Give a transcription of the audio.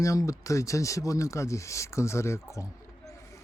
년부터 2015년까지 건설했고.